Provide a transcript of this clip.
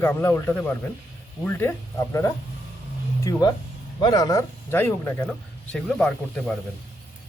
গামলা উল্টাতে পারবেন, উল্টে আপনারা টিউবার বা রানার যাই হোক না কেন সেগুলো বার করতে পারবেন।